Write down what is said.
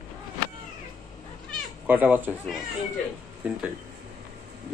কয়টা বাচ্চা হয়েছে? তিনটাই।